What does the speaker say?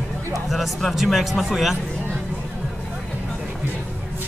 Zaraz sprawdzimy, jak smakuje.